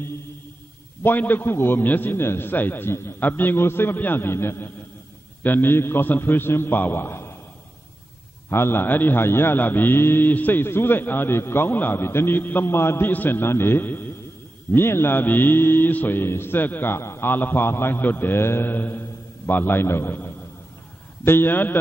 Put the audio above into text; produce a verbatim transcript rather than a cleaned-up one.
point တစ်ခုကိုမျက်စိနဲ့စိုက်ကြည့်အပြင်ကိုစိတ်မပြန့်စေနဲ့တနည်း concentration power ဟာလာအဲ့ဒီဟာရလာပြီစိတ်စူးစိုက်အားတွေကောင်းလာပြီတနည်းသမာဓိအဆင့်တန်းတွေမြင့်လာပြီဆိုရင်စက်ကအာလဖာလှိုင်းလွတ်တယ်။ဘာလှိုင်းတော့တရား။